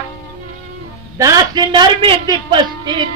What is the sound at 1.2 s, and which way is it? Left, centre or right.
A man's voice, centre.